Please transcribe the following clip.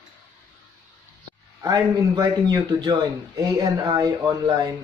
I'm inviting you to join ANI Online.